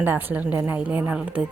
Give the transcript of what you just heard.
ഡാസ്ലറിന്റെ തന്നെ ഐലൈനർ എടുത്ത്.